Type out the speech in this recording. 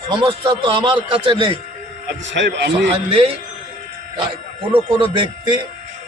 সমস্যা তো আমার কাছে নেই। আচ্ছা সাহেব, আমি নেই। কোনো কোনো ব্যক্তি।